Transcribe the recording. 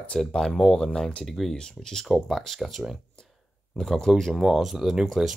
By more than 90 degrees, which is called backscattering. And the conclusion was that the nucleus